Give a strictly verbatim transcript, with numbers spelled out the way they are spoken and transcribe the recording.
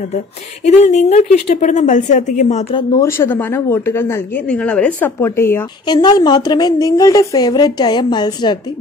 ഇതിൽ നിങ്ങൾക്ക് ഇഷ്ടപ്പെടുന്ന മത്സരാർത്ഥിക്ക് മാത്രം നൂറ് ശതമാനം വോട്ടുകൾ നൽകി നിങ്ങൾ അവരെ സപ്പോർട്ട് ചെയ്യുക. എന്നാൽ മാത്രമേ നിങ്ങളുടെ ഫേവറേറ്റായ മത്സരാർത്ഥി.